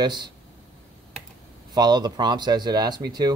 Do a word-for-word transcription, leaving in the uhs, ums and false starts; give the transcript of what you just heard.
This, follow the prompts as it asked me to.